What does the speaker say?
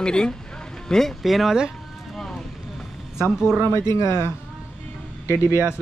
ඉතින් මේ පේනවද? සම්පූර්ණම ඉතින් ටෙඩි බෙයාස්.